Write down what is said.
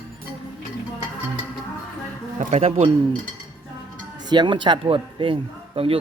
ถ้าไปทางพุ้นเสียงมันชัดโพดเพลง ต้องอยู่